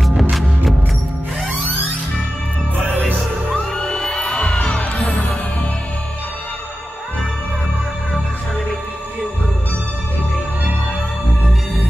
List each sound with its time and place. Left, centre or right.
0.0 s music: centre
3.7 s music: left
4.4 s music: left